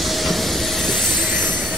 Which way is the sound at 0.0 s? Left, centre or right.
Centre.